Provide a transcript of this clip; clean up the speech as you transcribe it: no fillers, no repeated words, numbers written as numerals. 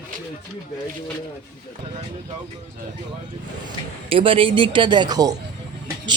এবার এই দিকটা দেখো।